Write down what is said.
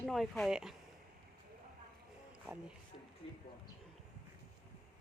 น้อยข่อย อันนี้